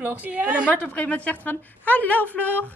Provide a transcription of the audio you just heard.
Vlogs. En dan Mart op een gegeven moment zegt van, hallo vlog.